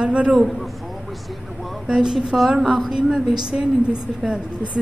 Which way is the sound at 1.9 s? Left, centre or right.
Centre.